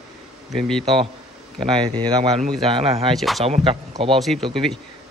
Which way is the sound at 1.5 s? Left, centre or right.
Centre.